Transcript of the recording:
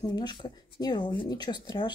Немножко неровно, ничего страшного.